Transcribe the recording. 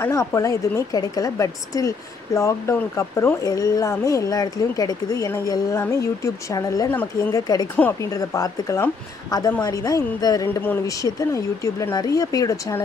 ஆனால் அப்போல்லாம் எதுவுமே கிடைக்கல. பட் ஸ்டில் லாக்டவுனுக்கு அப்புறம் எல்லாமே எல்லா இடத்துலையும் கிடைக்குது. ஏன்னா எல்லாமே யூடியூப் சேனலில் நமக்கு எங்கே கிடைக்கும் அப்படின்றத பார்த்துக்கலாம். அதை மாதிரி தான் இந்த 2-3 விஷயத்தை நான் யூடியூப்பில் நிறைய பேரோட சேனல்.